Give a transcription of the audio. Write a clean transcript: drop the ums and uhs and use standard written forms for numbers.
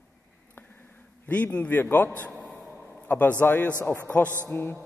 Lieben wir Gott, aber sei es auf Kosten